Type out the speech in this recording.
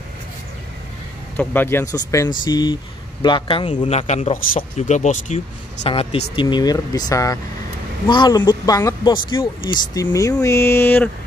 Untuk bagian suspensi belakang menggunakan RockShox juga bosku, sangat istimewa, bisa, wah lembut banget bosku, istimewa.